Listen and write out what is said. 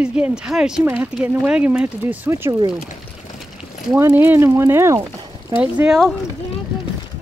She's getting tired. She might have to get in the wagon. Might have to do switcheroo. One in and one out. Right, Zale?